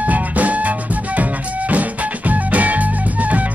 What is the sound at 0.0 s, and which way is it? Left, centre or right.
Music, right.